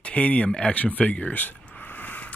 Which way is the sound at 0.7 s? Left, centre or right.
Left.